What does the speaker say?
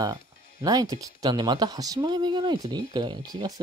ナイト切ったんで、また端前メガナイトでいいかような気がする。